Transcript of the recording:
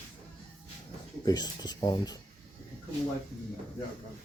530 pound.